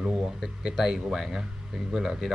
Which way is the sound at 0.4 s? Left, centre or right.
Centre.